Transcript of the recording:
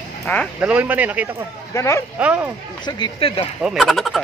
Ha? Dalawa yung mani, nakita ko. Ganon? Oo. Sa gifted ah. Oh, may balot pa.